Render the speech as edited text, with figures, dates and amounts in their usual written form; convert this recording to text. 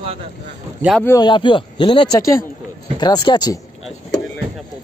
Gap yo'q, gap yo'q. Yili necha, aka? Краска chi?